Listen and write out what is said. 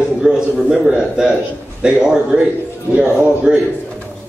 And girls to remember that they are great. We are all great.